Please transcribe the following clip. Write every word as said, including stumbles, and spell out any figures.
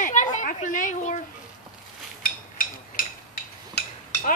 Eye for Nahor.